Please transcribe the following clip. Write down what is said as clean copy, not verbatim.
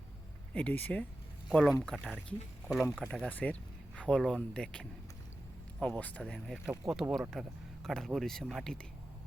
এটা হচ্ছে কলম কাটা আর কি, কলম কাটা গাছের ফলন দেখেন, অবস্থা দেখেন, একটা কত বড় একটা কাঁঠাল পড়েছে মাটিতে।